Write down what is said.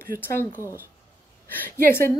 You thank God. Yes,